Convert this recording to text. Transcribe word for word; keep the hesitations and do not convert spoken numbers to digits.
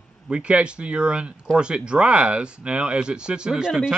We catch the urine. Of course, it dries now as it sits in this We're gonna be container.